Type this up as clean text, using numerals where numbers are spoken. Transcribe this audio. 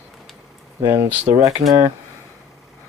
Then it's the Reckoner.